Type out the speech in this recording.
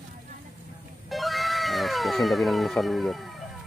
Kasi lagyan ng saluyot.